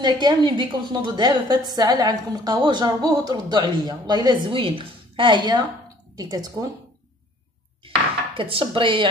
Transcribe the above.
كاملين بكم تنوضوا دابا في هاد الساعة اللي عندكم القهوة، جربوه وتردوا عليا، والله الا زوين. ها هي كي كتكون كتشبري.